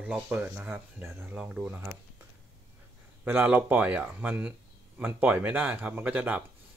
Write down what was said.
เราเปิดนะครับ เดี๋ยวลองดูนะครับ เวลาเราปล่อยอ่ะ มันปล่อยไม่ได้ครับ มันก็จะดับ